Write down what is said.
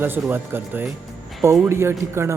सुरुवात करतोय. पौड या ठिकाणा.